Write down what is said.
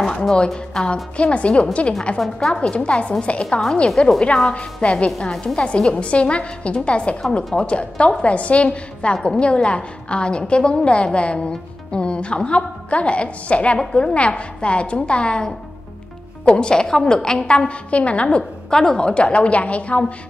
Mọi người khi mà sử dụng chiếc điện thoại iPhone Clock thì chúng ta cũng sẽ có nhiều cái rủi ro về việc chúng ta sử dụng SIM á, thì chúng ta sẽ không được hỗ trợ tốt về SIM và cũng như là những cái vấn đề về hỏng hóc có thể xảy ra bất cứ lúc nào, và chúng ta cũng sẽ không được an tâm khi mà nó có được hỗ trợ lâu dài hay không.